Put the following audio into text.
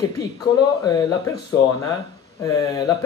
Piccolo la persona